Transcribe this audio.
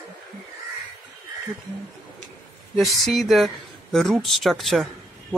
Just see the root structure.